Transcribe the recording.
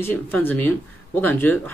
信范子铭，我感觉。